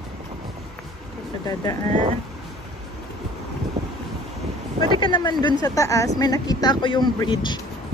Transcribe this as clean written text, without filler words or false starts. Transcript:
Ito dadaan. Pwede ka naman dun sa taas. May nakita ko yung bridge.